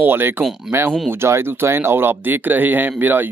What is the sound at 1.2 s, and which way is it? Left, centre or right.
Speech, right.